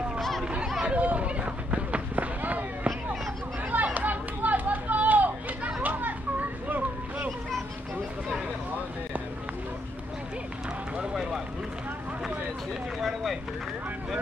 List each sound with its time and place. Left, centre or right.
0.2 s a sound: centre
0.8 s run: right
3.7 s chatter: right
5.8 s children playing: right
11.0 s run: centre
13.0 s a sound: centre